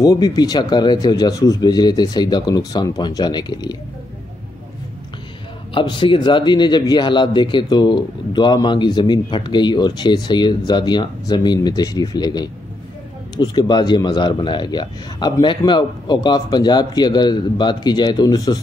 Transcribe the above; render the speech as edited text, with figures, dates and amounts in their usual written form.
वो भी पीछा कर रहे थे और जासूस भेज रहे थे सईदा को नुकसान पहुंचाने के लिए। अब सैयदज़ादी ने जब ये हालात देखे तो दुआ मांगी, ज़मीन फट गई और 6 सैयदज़ादियाँ ज़मीन में तशरीफ़ ले गईं। उसके बाद ये मज़ार बनाया गया। अब महकमा औकाफ़ पंजाब की अगर बात की जाए तो 1900।